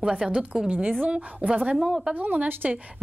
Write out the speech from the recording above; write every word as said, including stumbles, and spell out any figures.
On va faire d'autres combinaisons, on va vraiment, pas besoin d'en acheter.